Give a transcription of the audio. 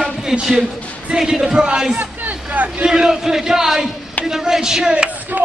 Championship, taking the prize. Give it up for the guy in the red shirt.